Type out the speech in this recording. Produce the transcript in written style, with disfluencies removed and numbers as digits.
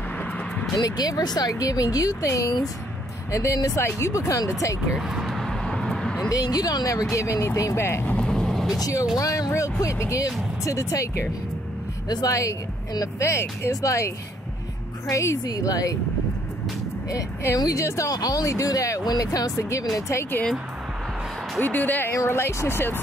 And the giver start giving you things, and then it's like you become the taker. And then you don't ever give anything back. But you'll run real quick to give to the taker. It's like an effect. It's like crazy. And we just don't only do that when it comes to giving and taking. We do that in relationships.